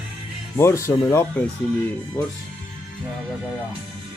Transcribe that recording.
Morss on meil apelsini morss. Ja väga hea.